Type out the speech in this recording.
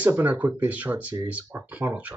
Next up in our quick-based chart series are quantal charts.